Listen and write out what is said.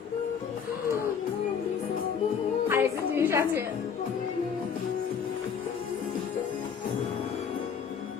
আর একটা জিনিস আছে।